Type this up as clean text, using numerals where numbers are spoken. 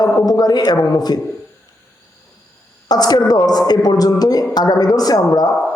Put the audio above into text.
উপকারী এবং মুফিদ। আজকের দর্স এ পর্যন্তই। আগামী দর্সে আমরা